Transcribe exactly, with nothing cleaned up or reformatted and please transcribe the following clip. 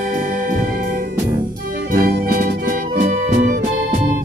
(no speech)